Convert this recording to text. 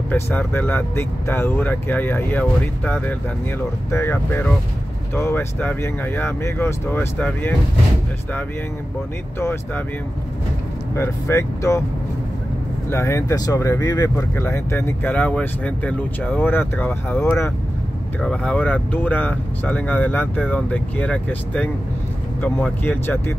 A pesar de la dictadura que hay ahí ahorita del Daniel Ortega, pero todo está bien allá, amigos, todo está bien bonito, está bien perfecto. La gente sobrevive porque la gente de Nicaragua es gente luchadora, trabajadora, trabajadora dura, salen adelante donde quiera que estén, como aquí el chatito.